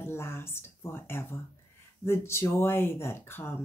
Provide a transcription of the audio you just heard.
Last forever. The joy that comes.